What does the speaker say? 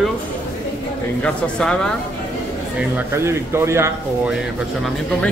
En Garza Sada, en la calle Victoria o en Fraccionamiento México.